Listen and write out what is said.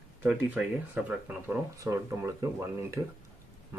35 subtract பண்ண போகிறோம். So நம்மளுக்கு 1 இன்ட்டு.